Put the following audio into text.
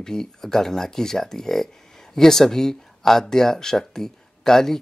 भी गणना की जाती है। ये सभी आद्या शक्ति काली।